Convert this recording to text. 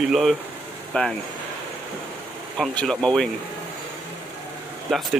Low, bang. Punctured up my wing. That's the